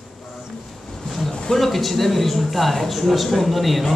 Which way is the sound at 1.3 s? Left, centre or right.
Centre.